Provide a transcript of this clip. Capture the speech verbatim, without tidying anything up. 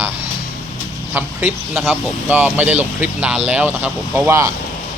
ทำคลิปนะครับผมก็ไม่ได้ลงคลิปนานแล้วนะครับผมเพราะว่า